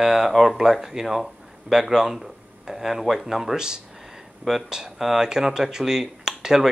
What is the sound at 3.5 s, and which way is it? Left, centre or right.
Speech, centre.